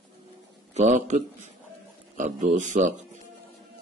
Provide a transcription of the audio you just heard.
طاقة الضوء الساقط.